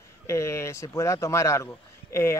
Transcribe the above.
Se pueda tomar algo.